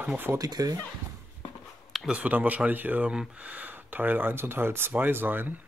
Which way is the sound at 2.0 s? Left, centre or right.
Right.